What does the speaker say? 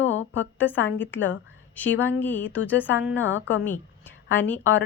फक्त सांगितलं, "शिवांगी, तुझं सांगणं कमी आणि.